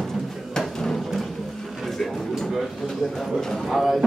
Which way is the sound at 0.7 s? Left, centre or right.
Centre.